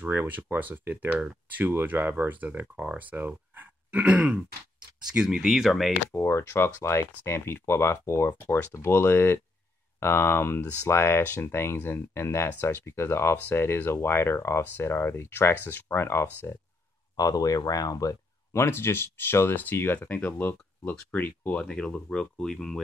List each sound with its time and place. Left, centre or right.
0.0 s speech: right; by 5.9 s centre
6.1 s speech: left
17.2 s speech: left
18.5 s speech: left
21.6 s speech: centre